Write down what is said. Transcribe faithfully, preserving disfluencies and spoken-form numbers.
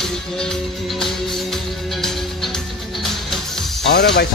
और भाई।